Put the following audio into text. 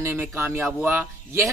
में कामयाब हुआ। यह।